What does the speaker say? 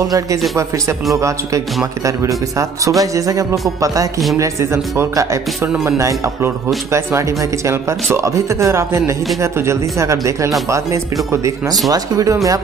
Alright guys, एक बार फिर से आप लोग आ चुके हैं एक धमाकेदार वीडियो के साथ। सो गाइस, जैसा कि आप लोग को पता है कि हिमलैंड सीजन 4 का episode number 9 upload हो चुका है स्मार्टी भाई के चैनल पर। सो अभी तक अगर आपने नहीं देखा तो जल्दी से अगर देख लेना, बाद में इस वीडियो को देखना। सो आज के वीडियो में आप